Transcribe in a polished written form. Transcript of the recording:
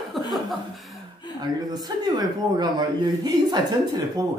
아, 그래서 스님을 보고 가면 이 해인사 전체를 보고.